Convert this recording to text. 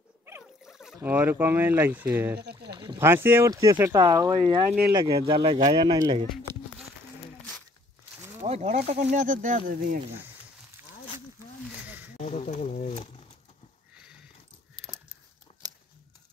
ওরকমই লাগছে, ফাঁসিয়ে উঠছে সেটা, ওই ইয়া নেই লাগে, জালে ঘায়া নাই লাগে। ওই ধরাটা কোন আছে দেয়া দিয়ে একবার। তখন হয়ে গেছে।